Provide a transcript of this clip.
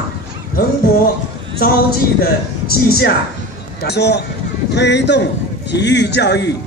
蓬勃朝气的气象，说推动体育教育。